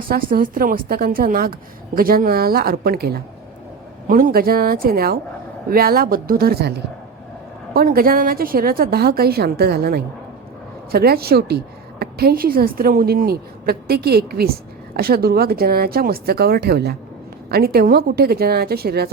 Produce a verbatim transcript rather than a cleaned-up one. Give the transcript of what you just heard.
असा सहस्त्र मस्तकांचा नाग गजाननाला अर्पण केला. म्हणून गजाननाचे नाव व्यालाबद्धोधर झाले. पण गजाननाच्या शरीराचा दाह काही शांत झाला नाही. सगळ्यात शेवटी अठ्ठ्याऐंशी सहस्त्र मुनींनी प्रत्येकी एकवीस अशा दुर्वा गजाननाच्या मस्तकावर ठेवल्या आणि तेव्हा कुठे गजाननाच्या शरीराचा.